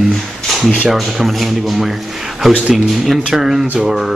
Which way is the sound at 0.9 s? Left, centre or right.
Centre.